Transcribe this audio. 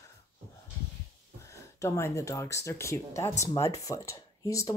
Don't mind the dogs. They're cute. That's Mudfoot. He's the